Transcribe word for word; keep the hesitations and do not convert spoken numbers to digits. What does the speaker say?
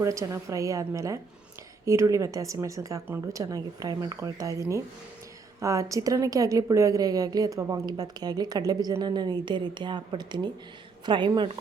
ಕೂಡ ಚೆನ್ನಾಗಿ ಫ್ರೈ ಆದಮೇಲೆ ಈರುಳ್ಳಿ ಮತ್ತು ಹಸಿಮೆಣ್ಸಿನ್ಕಾಯಿ ಹಾಕ್ಕೊಂಡು ಚೆನ್ನಾಗಿ ಫ್ರೈ ಮಾಡ್ಕೊಳ್ತಾ ಇದ್ದೀನಿ. ಚಿತ್ರಾನ್ನಕ್ಕೆ ಆಗಲಿ, ಪುಳಿಯೋಗರೆಗೆ ಆಗಲಿ ಅಥವಾ ವಾಂಗಿಬಾತ್ಗೆ ಆಗಲಿ ಕಡಲೆ ಬೀಜನ ನಾನು ಇದೇ ರೀತಿ ಹಾಕ್ಬಿಡ್ತೀನಿ. ಫ್ರೈ ಮಾಡ್ಕೊಂಡು.